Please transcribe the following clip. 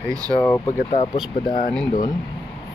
Okay, so pagkatapos padaanin doon,